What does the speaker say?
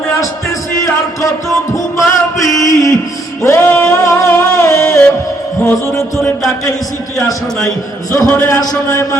আসতেছি, আর কত ঘুমাবি? ও ফজরে তোরে ডাকাইছি, তুই আসো নাই, জোহরে আসো নাই।